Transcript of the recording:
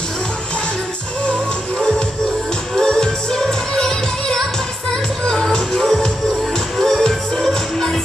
유혹하는 심장의 매력 발산 중.